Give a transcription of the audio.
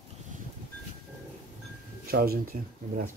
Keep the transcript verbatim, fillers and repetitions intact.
Tchau, gente. Um abraço.